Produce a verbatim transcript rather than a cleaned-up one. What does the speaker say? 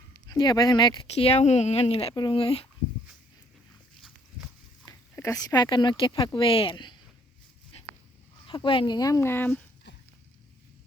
เดี๋ยวไปทางไหนก็เคี้ยวหุงเงินนี่แหละไปลงเลย แล้วก็สิพากันมาเก็บผักแวน ผักแวนก็งามงามๆ